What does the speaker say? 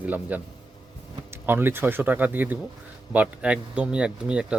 দিলাম যান, অনলি 600 টাকা দিয়ে দিব। বাট একদমই একদমই একটা।